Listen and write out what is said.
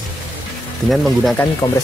Dengan menggunakan kompres.